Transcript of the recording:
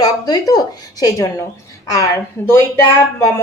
টক দই তো সেই জন্য। আর দইটা।